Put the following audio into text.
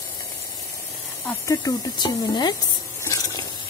After 2 to 3 minutes,